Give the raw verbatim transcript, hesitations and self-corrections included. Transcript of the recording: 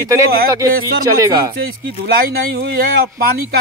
कितने दिन तक ये पिच चलेगा? से इसकी धुलाई नहीं हुई है और पानी का।